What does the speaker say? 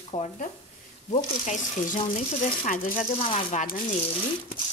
Corda. Vou colocar esse feijão dentro dessa água. Eu já dei uma lavada nele.